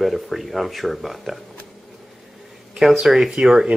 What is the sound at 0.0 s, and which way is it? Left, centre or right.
Speech, centre.